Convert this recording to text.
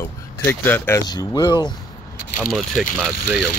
Take that as you will. I'm going to take my Zyia